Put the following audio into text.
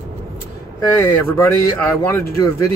Hey everybody, I wanted to do a video.